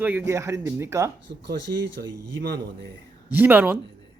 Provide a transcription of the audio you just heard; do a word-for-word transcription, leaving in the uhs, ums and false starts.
가격에 할인됩니까? 수컷이 저희 이만 원에. 이만 원? 네네.